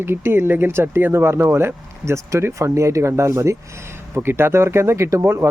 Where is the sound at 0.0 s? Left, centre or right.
Right.